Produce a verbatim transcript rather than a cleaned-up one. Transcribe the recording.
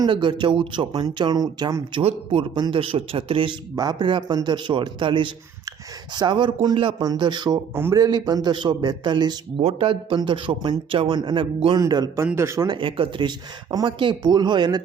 જામનગર ચૌદસો પંચાણું, જામ જોધપુર પંદરસો છત્રીસ, બાબરા પંદરસો અડતાલીસ, સાવરકુંડલા પંદરસો, અમરેલી પંદરસો બેતાલીસ, બોટાદ પંદરસો પંચાવન અને ગોંડલ પંદરસો ને એકત્રીસ. આમાં ક્યાંય ભૂલ હોય અને.